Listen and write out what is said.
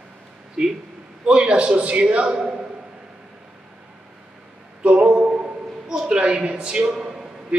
¿Sí? Hoy la sociedad tomó otra dimensión de